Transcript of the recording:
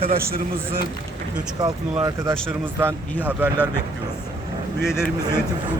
Arkadaşlarımızın, göçük altında olan arkadaşlarımızdan iyi haberler bekliyoruz. Üyelerimiz, yönetim kurulu